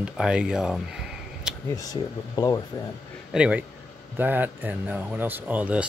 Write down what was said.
I need to see a blower fan. Anyway, that and what else? Oh, this.